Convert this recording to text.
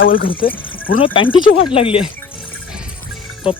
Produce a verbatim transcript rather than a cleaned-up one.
Travel करतोय, पूर्ण पॅन्टीची वाट लागली आहे. पप्पा.